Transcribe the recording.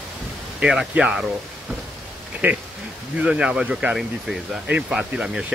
Era chiaro che bisognava giocare in difesa e infatti la mia scelta.